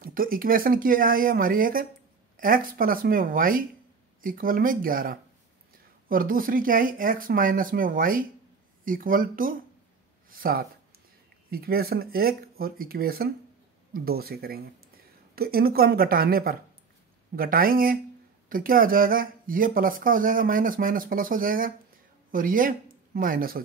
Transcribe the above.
तो इक्वेशन क्या आई है हमारी एक x plus में y equal में 11 और दूसरी क्या आई x minus में y equal to 7। Equation 1 और इक्वेशन 2 से करेंगे तो इनको हम घटाने पर घटाएंगे तो क्या हो जाएगा, ये प्लस का हो जाएगा, minus minus plus हो जाएगा और ये माइनस हो।